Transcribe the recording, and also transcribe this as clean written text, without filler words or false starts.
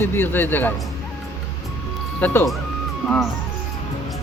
দিয়েছে এই জায়গায়, তাই তো? হ্যাঁ।